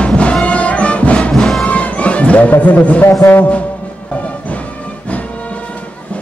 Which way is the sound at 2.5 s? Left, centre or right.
Left.